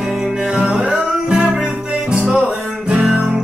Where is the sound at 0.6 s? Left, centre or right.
Centre.